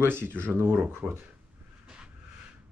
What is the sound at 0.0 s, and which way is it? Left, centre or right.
Speech, right.